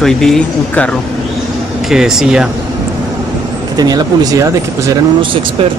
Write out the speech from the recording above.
Hoy vi un carro que decía que tenía la publicidad de que pues eran unos expertos.